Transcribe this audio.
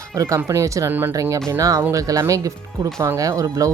ஒரு கம்பெனி வச்சு ரன் பண்ணுறீங்க அப்படின்னா அவங்களுக்கு எல்லாமே கிஃப்ட் கொடுப்பாங்க. ஒரு ப்ளவுஸ்.